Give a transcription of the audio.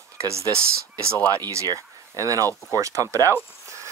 because this is a lot easier. And then I'll, of course, pump it out.